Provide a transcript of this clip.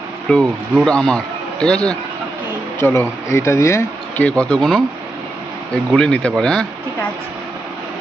ব্লুটা আমার, ঠিক আছে? চলো এইটা দিয়ে কে কতগুলো এই গুলি নিতে পারে। হ্যাঁ ঠিক আছে।